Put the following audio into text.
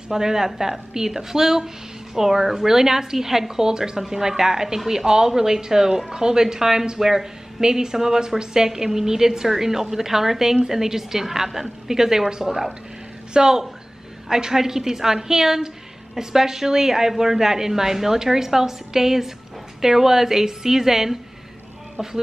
Whether that be the flu or really nasty head colds or something like that. I think we all relate to COVID times where maybe some of us were sick and we needed certain over-the-counter things and they just didn't have them because they were sold out. So I try to keep these on hand, especially I've learned that in my military spouse days, there was a season, a flu